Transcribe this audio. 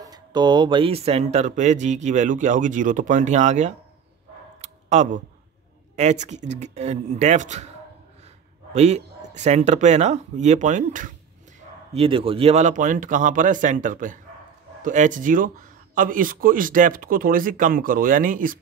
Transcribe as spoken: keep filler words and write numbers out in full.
तो भाई सेंटर पे जी की वैल्यू क्या होगी, जीरो, तो पॉइंट यहाँ आ गया। अब एच की डेप्थ भाई सेंटर पे है ना ये पॉइंट, ये देखो ये वाला पॉइंट कहाँ पर है, सेंटर पे, तो एच जीरो। अब इसको, इस डेप्थ को थोड़ी सी कम करो, यानी इस।